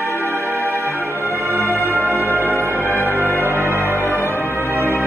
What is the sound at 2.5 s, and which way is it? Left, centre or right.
Music, right.